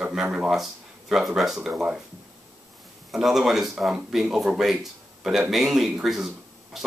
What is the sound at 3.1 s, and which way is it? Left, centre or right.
Speech, centre.